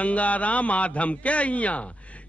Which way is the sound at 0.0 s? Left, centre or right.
Left.